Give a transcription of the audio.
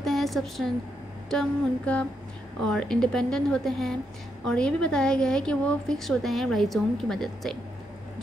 हैं सबस्ट्रेटम उनका और इंडिपेंडेंट होते हैं, और ये भी बताया गया है कि वो फिक्स होते हैं राइजोम की मदद से।